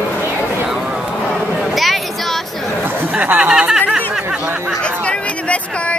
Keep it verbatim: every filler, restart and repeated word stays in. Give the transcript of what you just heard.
That is awesome. It's gonna be, it's gonna be the best car.